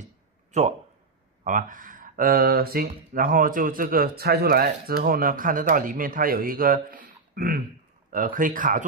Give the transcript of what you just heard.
做，好吧？行，然后就这个拆出来之后呢，看得到里面它有一个，可以卡住。